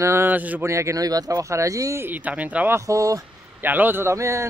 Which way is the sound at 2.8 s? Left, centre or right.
Right.